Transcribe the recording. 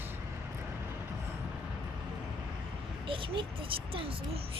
Ekmek de cidden zormuş.